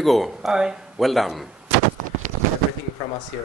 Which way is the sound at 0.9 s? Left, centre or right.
Centre.